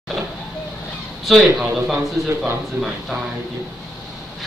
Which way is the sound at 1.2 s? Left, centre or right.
Centre.